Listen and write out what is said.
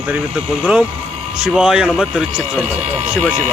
தெரிவித்துக் கொள்கிறோம். சிவாய நம. திருச்சிற்றம்பலம். சிவசிவா.